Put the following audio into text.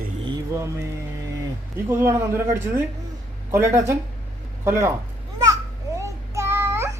ദൈവമേ, ഈ കൊതുവാണോ നന്ദുനെ കടിച്ചത്? കൊല്ലട്ടെ അച്ഛൻ, കൊല്ലണോ?